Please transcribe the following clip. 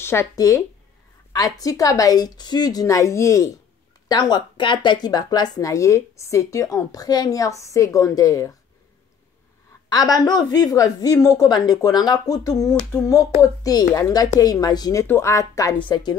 Te atika baétude na ye. Ntango akataki baclasse na ye, c'était en première secondaire. Abandi ovivre vie moko, bandeko na nga, kutu mutu moko te alingaki aimagine to akanisa ke.